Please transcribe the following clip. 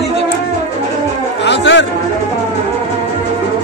हाँ सर।